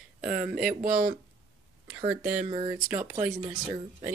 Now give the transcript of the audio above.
It won't hurt them, or it's not poisonous or anything.